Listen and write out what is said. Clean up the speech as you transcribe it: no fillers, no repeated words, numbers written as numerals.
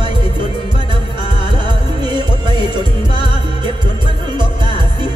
จนว่าน้ำตาไหล อดไว้จนว่าเจ็บจนมันบ่กล้าสิ